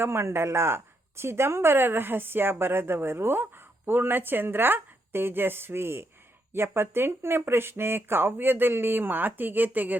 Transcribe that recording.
ಮಂಡಲ. ಚಿದಂಬರ ರಹಸ್ಯ ಬರೆದವರು ಪೂರ್ಣಚಂದ್ರ ತೇಜಸ್ವಿ. 78ನೇ ಪ್ರಶ್ನೆ, ಕಾವ್ಯದಲ್ಲಿ ಮಾತಿಗೆ ತೆಗೆದು.